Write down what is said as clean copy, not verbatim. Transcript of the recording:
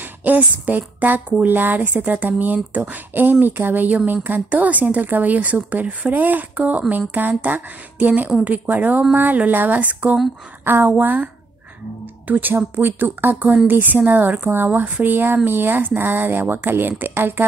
Espectacular este tratamiento en mi cabello, me encantó, siento el cabello súper fresco, me encanta, tiene un rico aroma, lo lavas con agua, tu champú y tu acondicionador con agua fría, amigas, nada de agua caliente. Al